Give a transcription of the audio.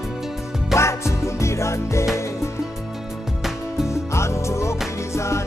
Kwathu ku Ndirande anthu ogwirizana.